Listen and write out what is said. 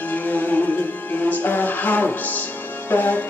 Here is a house that.